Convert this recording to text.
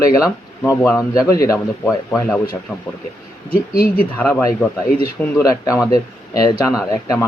গেলাম নব আনন্দ জাগরণ, যেটা আমাদের পয়লা বৈশাখ সম্পর্কে। যে এই যে ধারাবাহিকতা, এই যে সুন্দর একটা আমাদের জানার একটা।